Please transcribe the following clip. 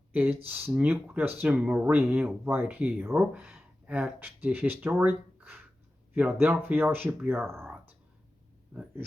Its nuclear submarine right here at the historic Philadelphia shipyard.